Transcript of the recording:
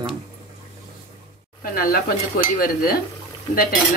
இப்போ நல்லா கொஞ்சம் கொதி வருது. இந்த டைமில்